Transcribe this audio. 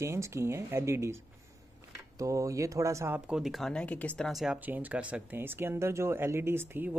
Change की हैं LEDs, तो ये थोड़ा सा आपको दिखाना है कि किस तरह से आप चेंज कर सकते हैं। इसके अंदर जो LEDs थी वो।